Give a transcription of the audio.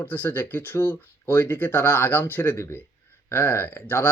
করতেছে যে কিছু ওইদিকে তারা আগাম ছেড়ে দিবে। হ্যাঁ, যারা।